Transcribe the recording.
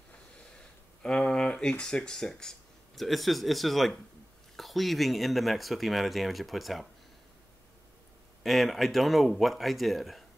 866. So it's just like cleaving into mechs with the amount of damage it puts out. And I don't know what I did.